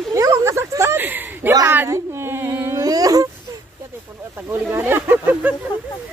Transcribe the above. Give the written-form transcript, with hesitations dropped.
Yung Kazakhstan. Iran. Kaya puno tagulingan eh.